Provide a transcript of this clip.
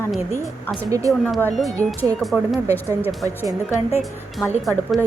అనేది అసిడిటీ ఉన్న వాళ్ళు యూజ్ చేయకపోవడమే బెస్ట్ అని చెప్పొచ్చు. ఎందుకంటే మళ్ళీ కడుపులో